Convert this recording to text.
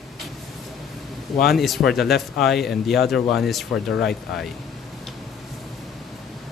One is for the left eye and the other one is for the right eye.